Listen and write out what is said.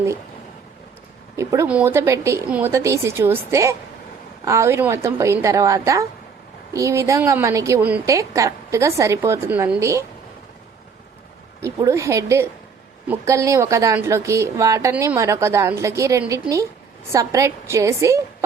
ఇప్పుడు మూత పెట్టి మూత తీసి చూస్తే ఆవిరి మొత్తం పోయిన తర్వాత ఈ విధంగా మనకి ఉంటే కరెక్ట్గా సరిపోతుందండి. ఇప్పుడు హెడ్ ముక్కల్ని ఒక దాంట్లోకి, వాటర్ని మరొక దాంట్లోకి, రెండింటిని సపరేట్ చేసి.